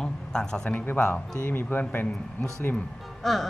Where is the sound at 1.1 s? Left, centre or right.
Left.